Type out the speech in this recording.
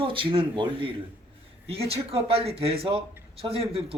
지는 원리를 이게 체크가 빨리 돼서 선생님들.